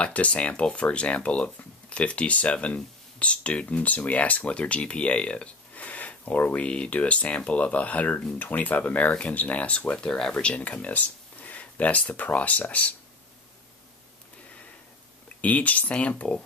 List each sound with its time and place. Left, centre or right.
0.0 s speech: centre
15.4 s speech: left